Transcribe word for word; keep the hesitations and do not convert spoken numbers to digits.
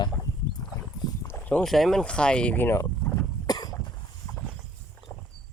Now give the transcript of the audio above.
สงสัยมันไข่พี่น้อง